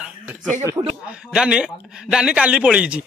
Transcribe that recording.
ସେଇ ଯୋଉ ଫୁଟ। ଡାନି କାଲି ପଳେଇଛି।